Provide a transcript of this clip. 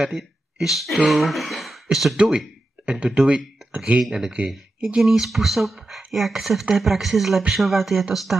At it is to do it and to do it again and again. Jediný způsob, jak se v té praxi zlepšovat, je to stále.